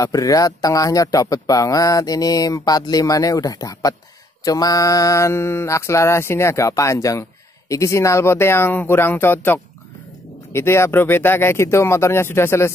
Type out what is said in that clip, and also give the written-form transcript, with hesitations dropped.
Berat, tengahnya dapet banget. Ini 45 nya udah dapet. Cuman akselerasinya agak panjang. Iki knalpotnya yang kurang cocok. Itu ya Bro Beta, kayak gitu motornya sudah selesai.